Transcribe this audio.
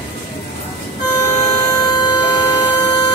(no speech)